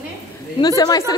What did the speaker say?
Nu se mai.